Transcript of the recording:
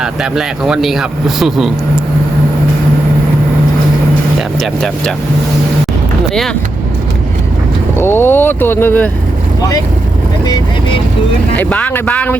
แต้มแรกของวันนี้ครับ แจมแจมแจมแจม ไหนอะ โอ้ตัวนึง เล็กไอ้เมนไอ้เมนคืน ไอ้บางไอ้บางไม่